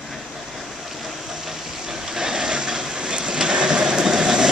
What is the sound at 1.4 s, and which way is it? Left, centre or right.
Vehicle, centre.